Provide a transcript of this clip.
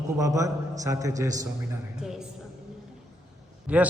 ખૂબ આભાર. સાથે જય સ્વામિનારાયણ. જય સ્વામિનારાયણ. જય.